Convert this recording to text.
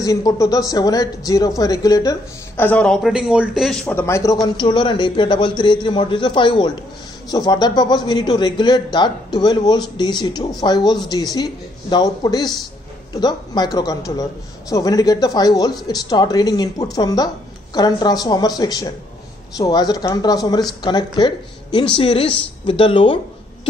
Input to the 7805 regulator, as our operating voltage for the microcontroller and APR3383 module is a 5 volt. So for that purpose we need to regulate that 12 volts DC to 5 volts DC. The output is to the microcontroller. So when it get the 5 volts, it start reading input from the current transformer section. So as the current transformer is connected in series with the load.